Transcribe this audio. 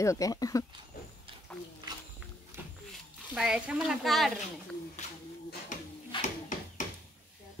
Dijo que. Vaya, echamos la carne.